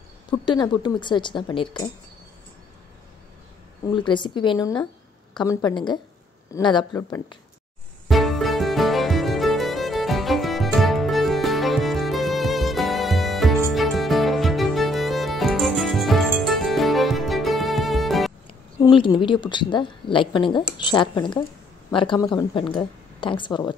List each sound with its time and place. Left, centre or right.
0.3 s a woman's voice: centre
3.9 s a woman's voice: centre
8.1 s music: centre
18.8 s a woman's voice: centre